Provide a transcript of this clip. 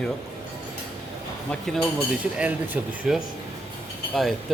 Yok. Makine olmadığı için elde çalışıyor. Gayet de.